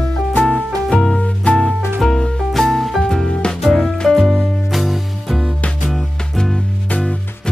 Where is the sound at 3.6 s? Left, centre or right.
Centre.